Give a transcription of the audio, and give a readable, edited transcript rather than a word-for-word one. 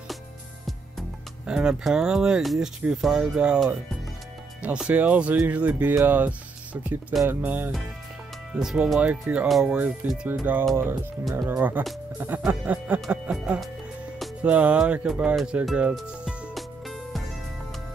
And apparently it used to be $5. Now sales are usually BS, so keep that in mind. This will likely always be $3, no matter what. So I could buy tickets.